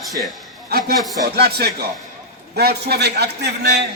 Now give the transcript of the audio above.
Się. A po co? Dlaczego? Bo człowiek aktywny.